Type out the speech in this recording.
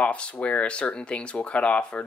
Offs where certain things will cut off or